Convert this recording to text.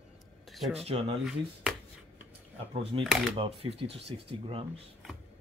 Texture analysis, approximately about 50 to 60 grams.